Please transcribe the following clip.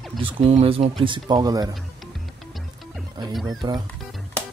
O disco 1 mesmo é o principal, galera. Aí vai pra.